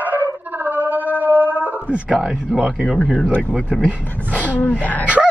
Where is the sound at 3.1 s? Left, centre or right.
Left.